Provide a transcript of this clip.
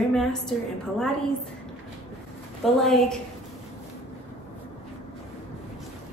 Master in Pilates, but like,